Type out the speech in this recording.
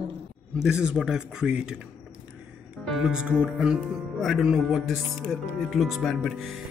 This is what I've created. It looks good, and I don't know what this, it looks bad, but